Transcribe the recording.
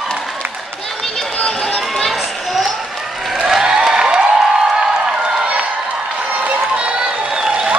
Dami niyo po mga fans ko.